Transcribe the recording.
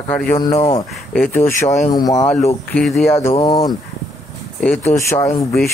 রাখার জন্য। এ তো স্বয়ং মা লক্ষ্মীর দেয়া ধন, এ তো স্বয়ং।